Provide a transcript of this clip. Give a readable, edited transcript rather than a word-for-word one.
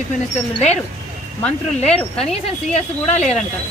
Chief మినిస్టర్లు లేరు, మంత్రులు లేరు, కనీసం CS కూడా లేరంట.